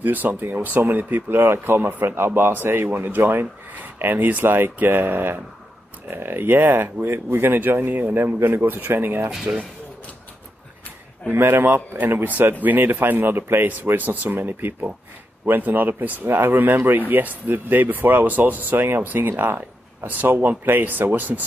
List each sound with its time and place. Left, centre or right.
0.0 s speech: right
1.3 s speech: right
1.8 s speech: right
2.0 s speech: right
11.2 s speech: right
14.3 s speech: right
20.1 s speech: right